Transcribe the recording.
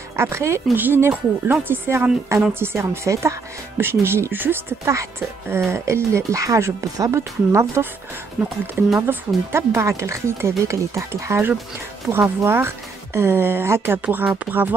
Après نجي ناخو l'anti-cernes، un anti-cernes فاتح، باش نجي juste تحت الحاجب بالضبط وننظف، نقعد ننظف ونتبع الخيط هذاك اللي تحت الحاجب pour avoir هكا pour avoir.